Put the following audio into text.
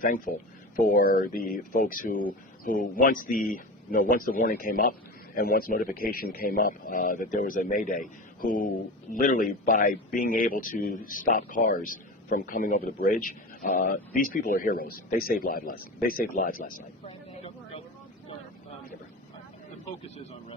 Thankful for the folks who once the warning came up and once notification came up that there was a mayday, who literally by being able to stop cars from coming over the bridge, these people are heroes. They saved lives last night. The focus is on.